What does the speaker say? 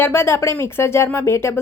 ત્યારબાદ આપણે મિક્સર જારમાં 2 ટેબલ